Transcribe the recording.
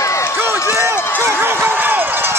Go, Jim! Go, go, go, go!